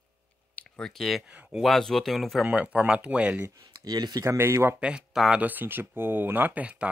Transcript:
Porque o azul eu tenho no formato L. E ele fica meio apertado, assim, tipo... Não apertado.